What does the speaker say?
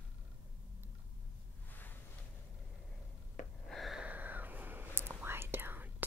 Why don't